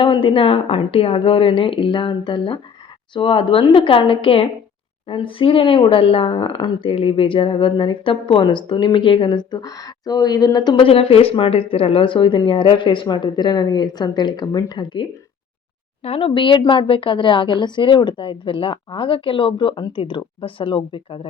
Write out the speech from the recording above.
ಒಂದಿನ ಆಂಟಿ ಆಗೋರೇನೆ, ಇಲ್ಲ ಅಂತಲ್ಲ. ಸೊ ಅದೊಂದು ಕಾರಣಕ್ಕೆ ನಾನು ಸೀರೆನೇ ಉಡಲ್ಲ ಅಂತೇಳಿ ಬೇಜಾರಾಗೋದು ನನಗೆ ತಪ್ಪು ಅನ್ನಿಸ್ತು. ನಿಮಗೆ ಹೇಗೆ ಅನ್ನಿಸ್ತು? ಸೊ ಇದನ್ನು ತುಂಬ ಜನ ಫೇಸ್ ಮಾಡಿರ್ತೀರಲ್ವ, ಸೊ ಇದನ್ನು ಯಾರ್ಯಾರು ಫೇಸ್ ಮಾಡಿರ್ತೀರ ನನಗೆ ಎಸ್ ಅಂತೇಳಿ ಕಮೆಂಟ್ ಹಾಕಿ. ನಾನು B.Ed ಮಾಡಬೇಕಾದ್ರೆ ಆಗೆಲ್ಲ ಸೀರೆ ಉಡ್ತಾ ಇದ್ವಲ್ಲ, ಆಗ ಕೆಲವೊಬ್ಬರು ಅಂತಿದ್ದರು ಬಸ್ಸಲ್ಲಿ ಹೋಗ್ಬೇಕಾದ್ರೆ.